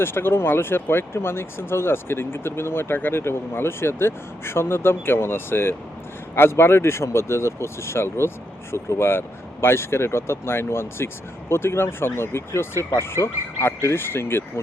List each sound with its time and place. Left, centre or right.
0.0 s speech: left